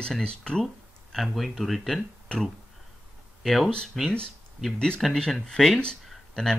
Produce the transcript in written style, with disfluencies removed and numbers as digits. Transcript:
Is true, I'm going to return true. Else means if this condition fails, then I'm